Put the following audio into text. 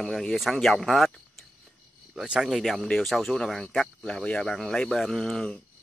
Sắn dòng hết, sắn như dòng đều sâu xuống là bạn cắt, là bây giờ bạn lấy bên.